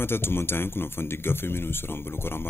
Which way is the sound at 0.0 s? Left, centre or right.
Left.